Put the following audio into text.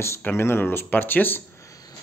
Cambiándole los parches.